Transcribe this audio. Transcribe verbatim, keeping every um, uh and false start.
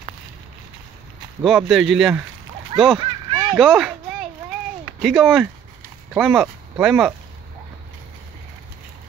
Go up there, Julia. Go. Go. Wait, Wait, wait. Keep going. Climb up. Climb up.